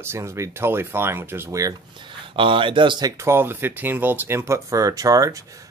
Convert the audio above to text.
It seems to be totally fine, which is weird. It does take 12 to 15 volts input for a charge.